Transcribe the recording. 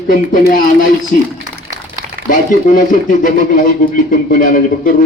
कंपन्या आणायची, बाकी कोणाची ती धमक नाही कुठली कंपनी आणायची, फक्त.